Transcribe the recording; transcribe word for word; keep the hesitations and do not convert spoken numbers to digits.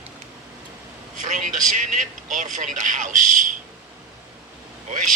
From the Senate or from the House? O eh,